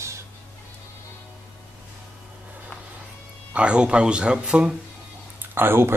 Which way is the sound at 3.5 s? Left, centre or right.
Centre.